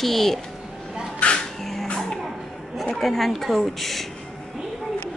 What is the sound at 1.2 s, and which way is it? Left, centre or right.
Music, left.